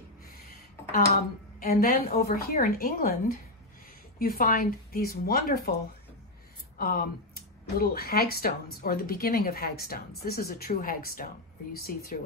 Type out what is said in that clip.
And then over here in England, you find these wonderful little hagstones, or the beginning of hagstones. This is a true hagstone where you see through